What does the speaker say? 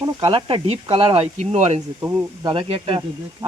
কোনো কালারটা deep colour হয় কিন্নু অরেঞ্জে, তবু দাদাকে একটা।